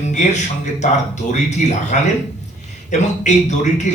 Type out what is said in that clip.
সঙ্গে তার দড়িটি লাগালেন এবং এই দড়িটি।